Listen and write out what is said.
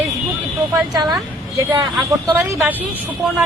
Facebook profile চালান, যেটা আগরতলারই বাসী সুপর্ণা।